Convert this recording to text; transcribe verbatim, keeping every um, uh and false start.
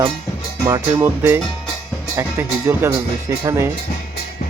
মাঠের মধ্যে একটা হিজল গাছ আছে, সেখানে।